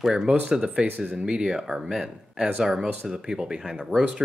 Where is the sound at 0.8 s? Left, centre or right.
Right.